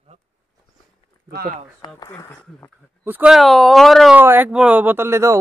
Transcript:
उसको और एक बोतल दे दो।